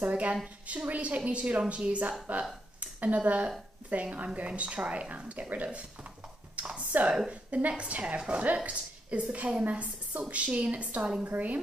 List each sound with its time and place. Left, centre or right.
0.0 s speech: right
3.2 s a woman's voice: right
6.5 s a sound: right
6.9 s a woman's voice: right